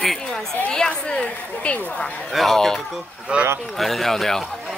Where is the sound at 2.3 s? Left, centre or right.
Centre.